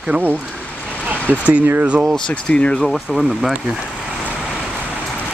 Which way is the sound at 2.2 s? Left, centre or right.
Centre.